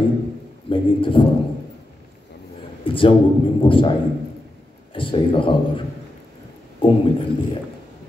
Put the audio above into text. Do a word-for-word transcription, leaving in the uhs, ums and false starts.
مدينة الفرما. اتزوج من بورسعيد السيدة هاجر أم الأنبياء.